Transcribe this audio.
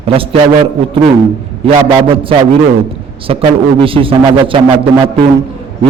रस्त्यावर उतरून याबाबतचा विरोध सकल ओबीसी समाजाच्या माध्यमातून.